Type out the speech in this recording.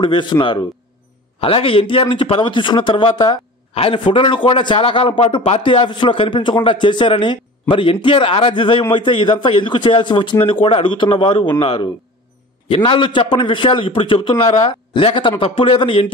వేస్తున్నారు. అలాగే ఎన్టీఆర్ నుంచి పదవి తీసుకున్న తర్వాత ఆయన ఫోటోలను కూడా చాలా కాలం పాటు పార్టీ ఆఫీసులో కనిపించకుండా చేశారని, మరి ఎన్టీఆర్ ఆరాధ్యదైవం అయితే ఇదంతా ఎందుకు చేయాల్సి వచ్చిందని కూడా అడుగుతున్న వారు ఉన్నారు. ఇన్నాళ్లు చెప్పని విషయాలు ఇప్పుడు చెబుతున్నారా, లేక తమ తప్పు లేదని